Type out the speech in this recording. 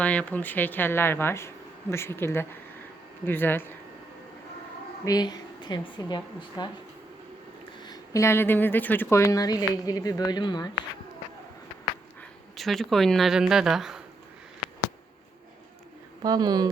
Yapılmış heykeller var. Bu şekilde güzel bir temsil yapmışlar. İlerlediğimizde çocuk oyunları ile ilgili bir bölüm var. Çocuk oyunlarında da bal mumu.